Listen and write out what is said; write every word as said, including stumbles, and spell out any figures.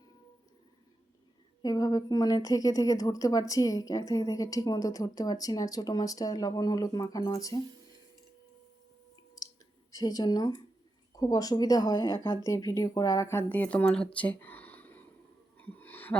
এভাবে মানে থেকে থেকে ধরতে পারছি, এক থেকে থেকে ঠিক মতো ধরতে পারছি না। আর ছোটো মাছটা লবণ হলুদ মাখানো আছে, সেই জন্য খুব অসুবিধা হয় এক হাত দিয়ে ভিডিও করা আর এক হাত দিয়ে তোমার হচ্ছে।